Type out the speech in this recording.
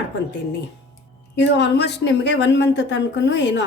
ಮಾಡ್ಕೊತೀನಿ. ಇದು ಆಲ್ಮೋಸ್ಟ್ ನಿಮಗೆ 1 ಮಂತ್ ತನಕನೂ ಏನೂ.